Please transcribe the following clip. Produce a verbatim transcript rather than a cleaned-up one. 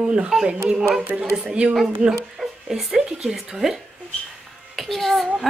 Venimos del desayuno. ¿Este qué quieres tú? A ver. ¿Qué quieres?